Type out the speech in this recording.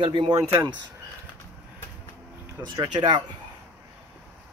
Gonna be more intense. So stretch it out.